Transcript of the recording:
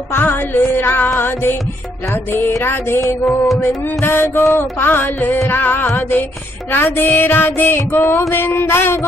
Gopal Radhe, Radhe Radhe Govind Gopal Radhe, Radhe Radhe Govind.